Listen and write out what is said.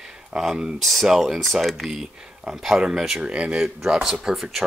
cell inside the powder measure, and it drops a perfect charge.